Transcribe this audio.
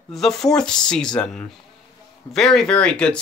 The fourth season. Very, very good.